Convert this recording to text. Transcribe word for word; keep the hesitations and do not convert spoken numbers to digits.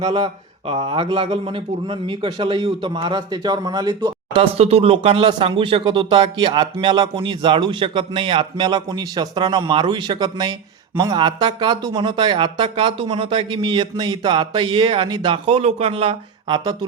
अंगाला आग लागल म्हणे पूर्ण, मी कशाला येऊ? तर महाराज त्याच्यावर म्हणाले, तू आताच तर तू लोकांना सांगू शकत होता की आत्म्याला कोणी जाळू शकत नाही, आत्म्याला कोणी शस्त्रानं मारूही शकत नाही. मग आता का तू म्हणत आहे, आता का तू म्हणत आहे की मी येत नाही इथं? आता ये आणि दाखव लोकांना. आता तू.